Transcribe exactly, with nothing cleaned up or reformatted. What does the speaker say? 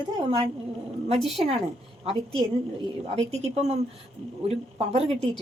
മജിഷ്യനാണ്. ആ വ്യക്തി ആ വ്യക്തിക്ക് ഇപ്പം ഒരു പവർ കിട്ടിയിട്ടുണ്ട്.